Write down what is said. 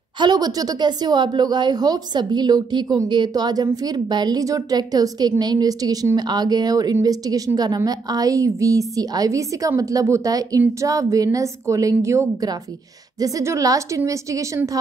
Hello बच्चों, तो कैसे हो आप लोग? I hope सभी लोग ठीक होंगे। तो आज हम फिर बाइलरी जो ट्रैक्ट है उसके एक नए इन्वेस्टिगेशन में आ गए हैं और इन्वेस्टिगेशन का नाम है IVC। IVC का मतलब होता है इंट्रावेनस कोलेंगियोग्राफी। जैसे जो लास्ट इन्वेस्टिगेशन था।